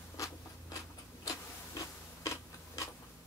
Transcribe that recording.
(no speech)